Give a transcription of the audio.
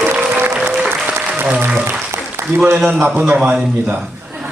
이번에는 나쁜 놈 아닙니다.